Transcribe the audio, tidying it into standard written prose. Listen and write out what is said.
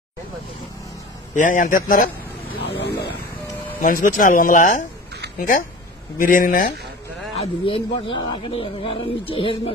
ఎంత ఇస్తున్నారా? మనిషికి వచ్చి 400. ఇంకా బిర్యానీనా? ఆ బిర్యానీ అక్కడ ఎర్రగారని.